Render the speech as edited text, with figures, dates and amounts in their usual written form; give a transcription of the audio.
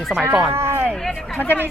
สมัยก่อน ใช่มันจะมี